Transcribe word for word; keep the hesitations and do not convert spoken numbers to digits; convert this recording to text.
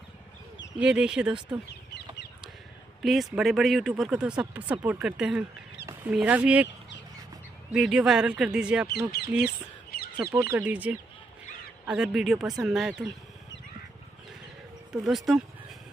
ये देखिए दोस्तों, प्लीज़ बड़े बड़े यूट्यूबर को तो सब सपोर्ट करते हैं, मेरा भी एक वीडियो वायरल कर दीजिए आप लोग, प्लीज़ सपोर्ट कर दीजिए अगर वीडियो पसंद आए तो। तो दोस्तों।